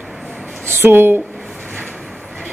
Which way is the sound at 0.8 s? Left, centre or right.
Right.